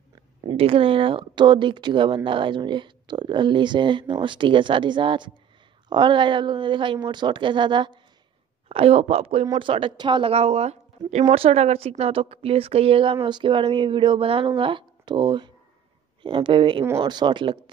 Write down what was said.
दिख नहीं रहा, तो दिख चुका है बंदा गाइस मुझे। तो जल्दी से नमस्ते के साथ ही साथ। और गाइस आप लोगों ने देखा इमोट शॉट कैसा था। I hope आपको इमोट शॉट अच्छा लगा होगा। इमोट शॉट अगर सीखना हो तो प्लीज़ कहिएगा, मैं उसके बारे में वीडियो बना लूँगा। तो यहाँ पे भी इमोट शॉट लगते।